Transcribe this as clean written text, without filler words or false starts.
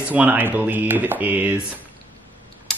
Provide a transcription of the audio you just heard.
This one, I believe, is